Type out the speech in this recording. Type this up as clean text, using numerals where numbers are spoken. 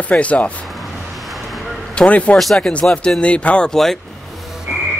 Face-off. 24 seconds left in the power play.